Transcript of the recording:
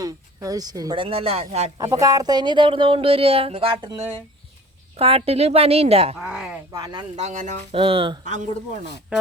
അത് ശരി. ഇവിടെ ഒന്നല്ല. അപ്പൊ കാർത്തേനി ഇത് എവിടുന്ന കൊണ്ടുവരിക? കാട്ടുന്ന്. കാട്ടില് പനിയുണ്ടാ? പന അങ്ങനെ. ആ. അങ്ങോട്ട് പോണോ?